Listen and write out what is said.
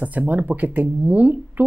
Semana, porque tem muito.